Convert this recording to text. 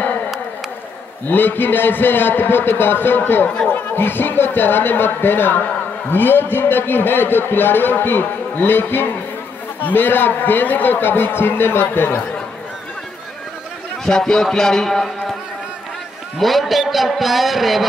लेकिन ऐसे अद्भुत घासों को किसी को चराने मत देना। ये जिंदगी है जो खिलाड़ियों की, लेकिन मेरा गेंद को कभी छीनने मत देना। साथियों, खिलाड़ी मोंटन का प्लेयर।